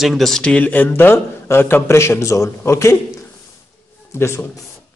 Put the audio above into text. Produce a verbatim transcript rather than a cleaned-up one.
The steel in the uh, compression zone. Okay, this one.